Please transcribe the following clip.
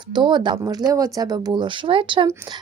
То да, можливо, це би було швидше.